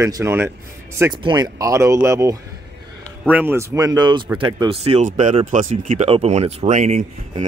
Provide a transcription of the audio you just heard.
On it, 6-point auto level, rimless windows, protect those seals better. Plus you can keep it open when it's raining. And